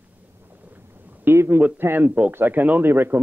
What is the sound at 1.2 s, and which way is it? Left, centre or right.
Speech, right.